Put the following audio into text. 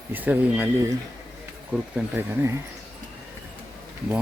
ఇస్తే అవి మళ్ళీ కొరుకుతుంటాయి కానీ.